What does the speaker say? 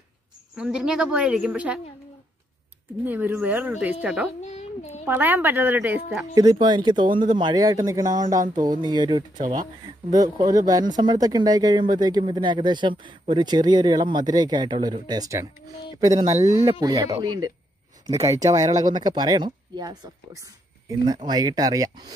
മുന്തിരിങ്ങയൊക്കെ പോലെ ഇരിക്കും, പക്ഷെ പിന്നെ ഒരു വേറൊരു ടേസ്റ്റ് കേട്ടോ, പറയാൻ പറ്റാത്തൊരു ടേസ്റ്റാ. ഇതിപ്പോൾ എനിക്ക് തോന്നുന്നത് മഴയായിട്ട് നിൽക്കണോണ്ടാന്ന് തോന്നി ഈ ഒരു ചൊവ. ഇത് ഒരു വേനൽ സമയത്തൊക്കെ ഉണ്ടായി കഴിയുമ്പോഴത്തേക്കും ഇതിന് ഏകദേശം ഒരു ചെറിയൊരു ഇളം മധുരയൊക്കെ ആയിട്ടുള്ളൊരു ടേസ്റ്റാണ്. ഇപ്പം ഇതിന് നല്ല പുളിയാട്ടോ. പുളിയുണ്ട്. ഇത് കഴിച്ചാൽ വയറിളകുന്നൊക്കെ പറയണു. Yes, of course. ഇന്ന് വൈകിട്ട് അറിയാം.